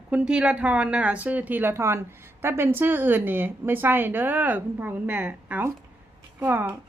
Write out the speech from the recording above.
คุณธีรทรนะคะชื่อธีรทรถ้าเป็นชื่ออื่นนี่ไม่ใช่เด้อคุณพ่อคุณแม่ เอา ก็